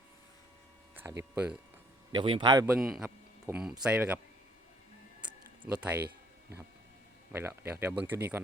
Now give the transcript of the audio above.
คาลิปเปอร์ เดี๋ยวผมจะพาไปเบิ้งครับ ผมใส่ไปกับ รถไถนะครับ ไปแล้วเดี๋ยวเบิ้งชุดนี้ก่อน